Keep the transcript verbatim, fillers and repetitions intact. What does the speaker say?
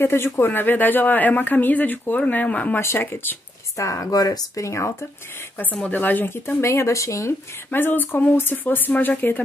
De couro, na verdade ela é uma camisa de couro, né, uma, uma jacket, que está agora super em alta, com essa modelagem aqui também é da Shein, mas eu uso como se fosse uma jaqueta.